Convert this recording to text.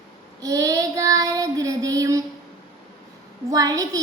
ഏകാഗ്രതയും വഴി.